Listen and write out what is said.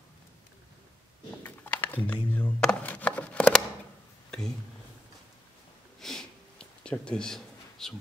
The names on. Okay. Check this. Some.